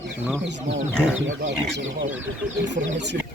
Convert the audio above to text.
Ну. Знову переглядати чергову інформаційну.